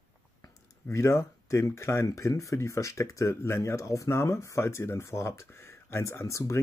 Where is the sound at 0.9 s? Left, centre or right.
Left.